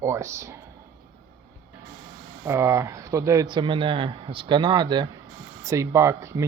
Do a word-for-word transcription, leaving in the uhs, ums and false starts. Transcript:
Ось. А, хто дивиться мене з Канади, цей бак.